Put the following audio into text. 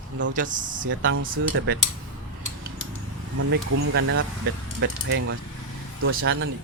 เราจะเสียตังค์ซื้อแต่แบต มันไม่คุ้มกันนะครับ แบตแพงกว่า ตัวชาร์จนั่นอีก